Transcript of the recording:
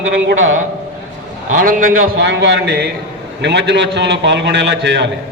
అందరం కూడా ఆనందంగా స్వామివారిని నిమజ్జనోత్సవంలో పాల్గొనేలా చేయాలి.